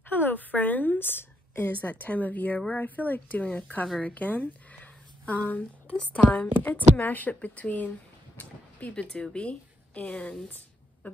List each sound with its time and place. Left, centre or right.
0.1 s a woman's voice: left
9.1 s speech: left